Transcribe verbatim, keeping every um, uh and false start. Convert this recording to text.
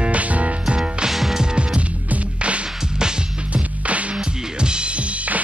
Yeah.